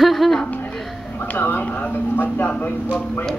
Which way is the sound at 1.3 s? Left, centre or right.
Left.